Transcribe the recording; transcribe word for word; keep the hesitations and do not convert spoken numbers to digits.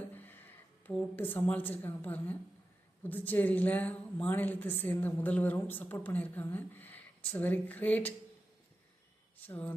போட்டு சமாளிச்சிருக்காங்க பாருங்கள். புதுச்சேரியில் மாநிலத்தை சேர்ந்த முதல்வரும் சப்போர்ட் பண்ணியிருக்காங்க. It's a very great. So.